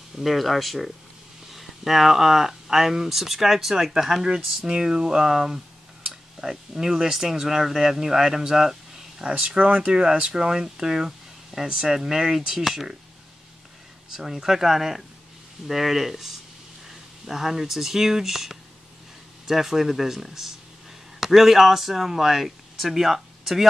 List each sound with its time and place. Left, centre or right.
0.2 s speech: centre
9.2 s speech: right
10.3 s speech: centre
14.1 s speech: centre